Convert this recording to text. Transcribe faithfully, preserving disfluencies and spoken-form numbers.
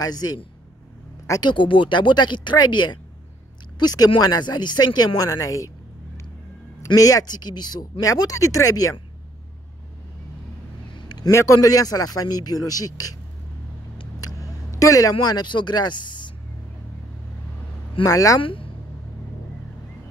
Bazemi ake kobota, abotaki très bien, puisque mwana azali cinquième mwana na ye, mais ye atiki biso, mais abotaki très bien. Mes condoléances à la famille biologique. Tolela mwana na biso Grâce malamu.